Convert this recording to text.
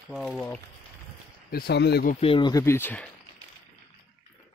वाह वाह, ये सामने देखो पेड़ों के पीछे।